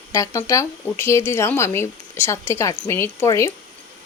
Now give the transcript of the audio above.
ঢাকনাটা উঠিয়ে দিলাম আমি 7 থেকে 8 মিনিট পরে।